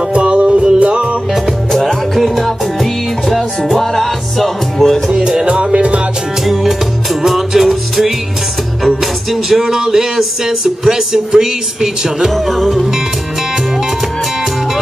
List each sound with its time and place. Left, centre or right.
0.2 s music: right
1.7 s music: centre
2.1 s music: centre
5.1 s music: right
5.5 s music: right
6.4 s music: centre
10.6 s speech: centre
12.4 s music: centre